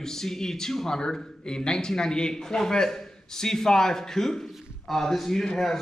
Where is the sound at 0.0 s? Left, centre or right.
Centre.